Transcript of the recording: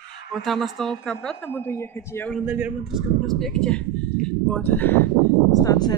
Вот там остановка, обратно буду ехать. Я уже на Лермонтовском проспекте. Вот станция.